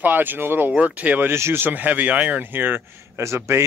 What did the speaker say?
Podge and a little work table. I just used some heavy iron here as a base.